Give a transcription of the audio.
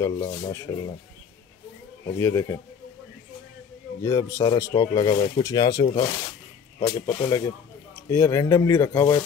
माशाअल्लाह माशाअल्लाह। अब ये देखें, ये अब सारा स्टॉक लगा हुआ है। कुछ यहाँ से उठा ताकि पता लगे, ये रैंडमली रखा हुआ है।